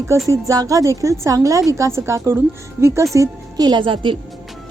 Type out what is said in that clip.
विकसित जागा देखील चांगल्या विकासकाकडून विकसित केल्या जातील.